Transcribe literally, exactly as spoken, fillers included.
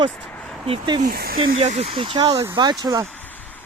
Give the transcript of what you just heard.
І тим, з ким я зустрічалась, бачила.